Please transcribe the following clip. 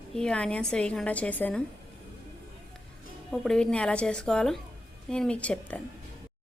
ఈ ఆనియన్స్ వేయకుండా చేశాను. ఇప్పుడు వీటిని ఎలా చేసుకోవాలో నేను మీకు చెప్తాను.